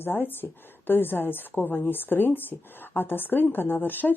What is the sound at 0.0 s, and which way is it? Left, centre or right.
A woman's voice, left.